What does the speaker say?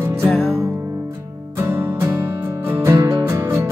Down.